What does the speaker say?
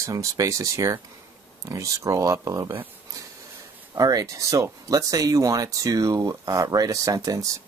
Some spaces here. Let me just scroll up a little bit. Alright, so let's say you wanted to write a sentence.